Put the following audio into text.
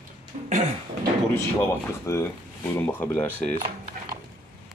Motor 3 kilovatlıqdır. Buyurun baxa bilərsiniz.